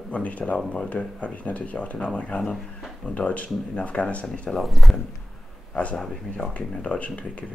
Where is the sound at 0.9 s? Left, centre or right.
Left.